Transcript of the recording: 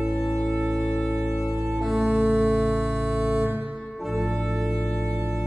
(no speech)